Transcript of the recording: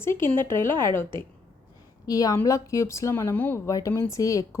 కింద ట్రేలో యాడ్ అవుతాయి. ఈ ఆమ్లా క్యూబ్స్లో మనము వైటమిన్ సి ఎక్కువ.